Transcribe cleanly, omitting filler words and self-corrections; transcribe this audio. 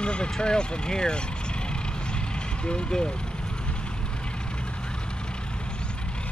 To the trail from here. Doing good.